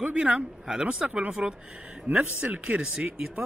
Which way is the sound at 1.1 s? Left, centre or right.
Right.